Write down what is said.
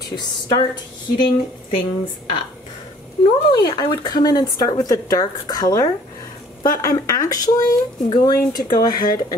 To start heating things up. Normally I would come in and start with a dark color, but I'm actually going to go ahead